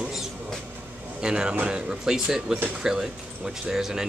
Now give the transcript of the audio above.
And then I'm going to replace it with acrylic, which there's an